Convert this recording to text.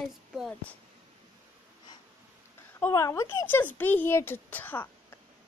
But hold on, we can just be here to talk.